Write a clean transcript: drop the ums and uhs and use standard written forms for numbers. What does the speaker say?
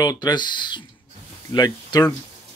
Tres, like third.